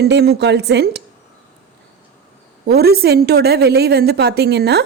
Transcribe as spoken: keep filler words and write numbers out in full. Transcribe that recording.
ரெண்டே முக்கால் சென்ட். ஒரு சென்ட்டோட விலை வந்து பார்த்தீங்கன்னா.